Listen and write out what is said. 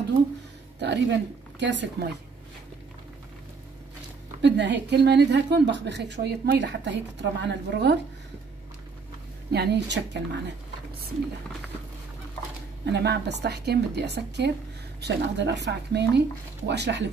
تقريبا كاسة مي. بدنا هيك كل ما ندهكم بخبخ هيك شوية مي لحتى هيك تطرى معنا البرغل، يعني يتشكل معنا. بسم الله. أنا ما عم بستحكم، بدي اسكر مشان أقدر ارفع كمامي واشلح.